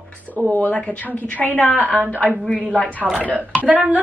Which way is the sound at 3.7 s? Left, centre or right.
Right.